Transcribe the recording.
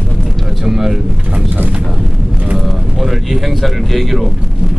정말 감사합니다. 오늘 이 행사를 계기로